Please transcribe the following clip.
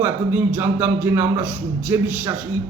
এতদিন জানতাম যে না, আমরা সূর্যে বিশ্বাসী।